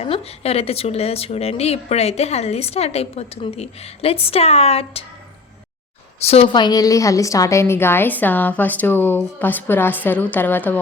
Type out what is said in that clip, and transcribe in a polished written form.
ఎవరైతే చూడలేదో చూడండి. ఇప్పుడైతే హల్దీ స్టార్ట్ అయిపోతుంది. Let's start. So finally haldi start అయింది గాయస్. ఫస్ట్ పసుపు రాస్తారు, తర్వాత.